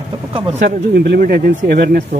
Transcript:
तो पक्का भरोसा। सर, जो implement agency awareness.